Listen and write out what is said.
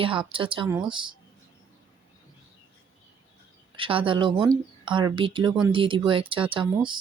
Half চা চামচ সাদা লবণ আর বিট লবণ দিয়ে দিব 1 চা চামচ।